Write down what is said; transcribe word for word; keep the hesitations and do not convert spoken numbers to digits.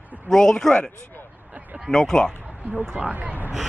Roll the credits. No clock. No clock.